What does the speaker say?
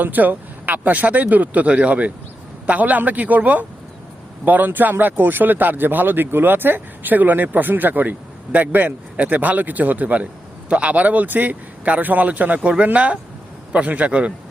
বরঞ্চ আপনার সাথেই দূরত্ব তৈরি হবে। তাহলে আমরা কি করব? বরঞ্চ আমরা কৌশলে তার যে ভালো দিকগুলো আছে সেগুলো নিয়ে প্রশংসা করি, দেখবেন এতে ভালো কিছু হতে পারে। তো আবারও বলছি, কারো সমালোচনা করবেন না, প্রশংসা করুন।